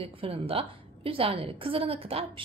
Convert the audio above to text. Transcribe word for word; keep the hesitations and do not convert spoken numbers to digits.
Fırında üzerleri kızarana kadar.